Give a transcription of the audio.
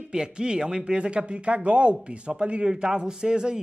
Aqui é uma empresa que aplica golpe, só para alertar vocês aí.